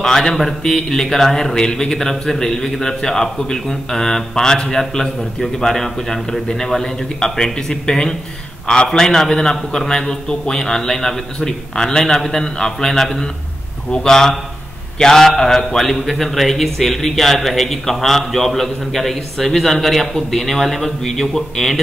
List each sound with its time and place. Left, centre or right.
0.0 s a man's voice: centre